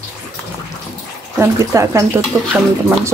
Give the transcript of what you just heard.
Dan kita akan tutup teman-teman.